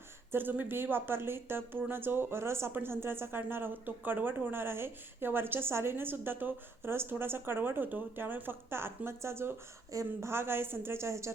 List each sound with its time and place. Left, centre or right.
0.3 s speech: right